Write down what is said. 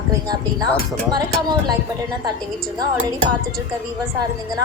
பார்க்குறீங்க அப்படின்னா மறக்காம ஒரு லைக் பட்டனை தட்டி விட்டுருங்க. ஆல்ரெடி பார்த்துட்டு இருக்க வியூவர்ஸாக இருந்தீங்கன்னா.